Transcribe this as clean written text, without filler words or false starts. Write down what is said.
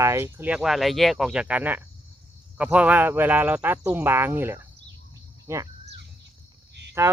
เขาเรียกว่าอะไรแยกออกจากกันน่ะ ก็เพราะว่าเวลาเราตัดตุ้มบางนี่แหละ เนี่ย ถ้า